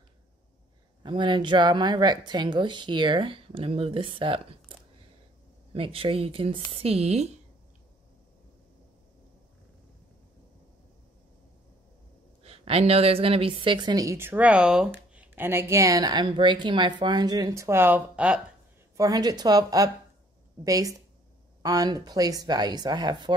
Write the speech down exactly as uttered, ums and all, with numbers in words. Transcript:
I'm gonna draw my rectangle here. I'm gonna move this up. Make sure you can see. I know there's gonna be six in each row. And again, I'm breaking my four hundred twelve up, four hundred twelve up based on place value. So I have four.